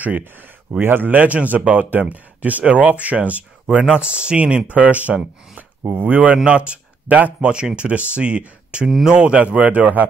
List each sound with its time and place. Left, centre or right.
0.2 s speech: right
8.8 s speech: centre
9.1 s speech: right
9.6 s speech: right